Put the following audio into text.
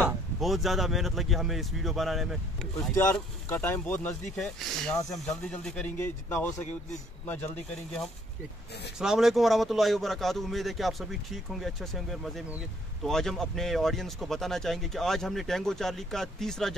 बहुत ज़्यादा मेहनत लगी हमें इस वीडियो बनाने में। इफ्तार का टाइम बहुत नज़दीक है, तो यहाँ से हम जल्दी जल्दी करेंगे, जितना हो सके उतना जल्दी करेंगे हम। अस्सलाम वालेकुम वरहमतुल्लाहि वबरकातुहू। उम्मीद है कि आप सभी ठीक होंगे, अच्छे से होंगे और मज़े में होंगे। तो आज हम अपने ऑडियंस को बताना चाहेंगे कि आज हमने टैंगो चार्ली का तीसरा।